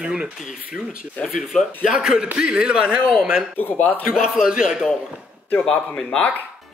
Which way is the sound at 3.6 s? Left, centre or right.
Left.